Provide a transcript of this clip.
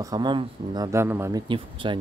Хамам на данный момент не функционирует.